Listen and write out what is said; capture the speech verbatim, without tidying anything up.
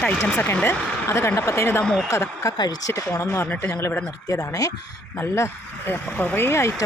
Items ഒക്കെ ഉണ്ട്. അത് കണ്ടപ്പോഴത്തേനും ഇതാ മോക്ക് അതൊക്കെ കഴിച്ചിട്ട് പോകണം എന്ന് പറഞ്ഞിട്ട് ഞങ്ങളിവിടെ നിർത്തിയതാണേ. നല്ല കുറേ ഐറ്റം.